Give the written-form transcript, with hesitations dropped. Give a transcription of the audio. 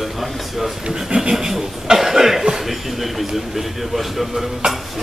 Hangi siyasi görüşten olursa olsun, vekillerimizin, belediye başkanlarımızın,